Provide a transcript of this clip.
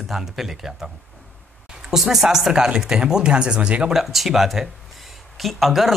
सिद्धांत पे लेके आता हूं। उसमें शास्त्रकार लिखते हैं, बहुत ध्यान से समझिएगा, बड़ा अच्छी बात है कि अगर।